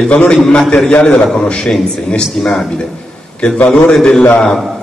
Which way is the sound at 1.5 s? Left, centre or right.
Centre.